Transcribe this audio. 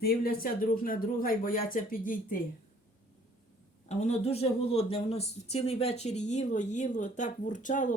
Дивляться друг на друга і бояться підійти. А воно дуже голодне, воно цілий вечір їло, їло, так бурчало.